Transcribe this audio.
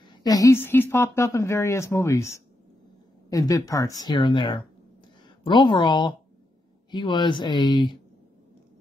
Yeah, he's popped up in various movies in bit parts here and there. But overall, he was a